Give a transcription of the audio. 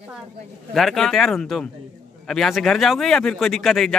घर का तैयार हो तुम? अब यहाँ से घर जाओगे या फिर कोई दिक्कत है?